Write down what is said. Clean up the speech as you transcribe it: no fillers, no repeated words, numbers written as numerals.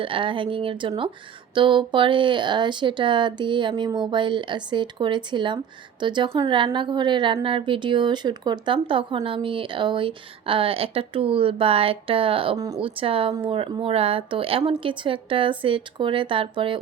হ্যাঙ্গিংয়ের জন্য। তো পরে সেটা দিয়ে আমি মোবাইল সেট করেছিলাম। তো যখন রান্নাঘরে রান্নার ভিডিও শ্যুট করতাম তখন আমি ওই একটা টুল বা একটা উঁচা মোড়া, তো এমন কিছু একটা সেট করে তারপরে।